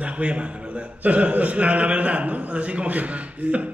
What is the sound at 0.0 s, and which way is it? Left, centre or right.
A man's voice, right.